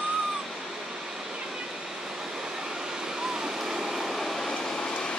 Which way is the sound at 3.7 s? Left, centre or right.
Centre.